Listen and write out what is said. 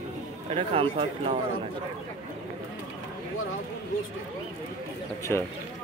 এটা কামফার ফ্লাওয়ার আছে। আচ্ছা।